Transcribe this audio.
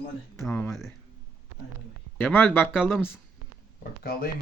Hadi. Tamam hadi. Hadi bay bay. Cemal, bakkalda mısın? Bakkaldayım.